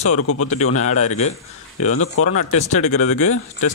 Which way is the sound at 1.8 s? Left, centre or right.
Left.